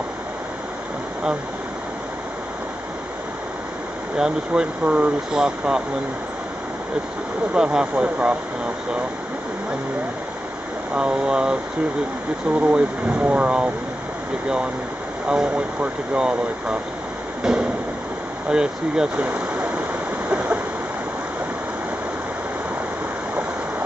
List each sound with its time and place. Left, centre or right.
4.2 s speech: centre
5.3 s speech: centre
7.5 s speech: centre
11.0 s speech: centre
12.5 s speech: right
15.2 s speech: centre
17.4 s a sound: centre
18.5 s speech: centre
19.1 s waterfall: right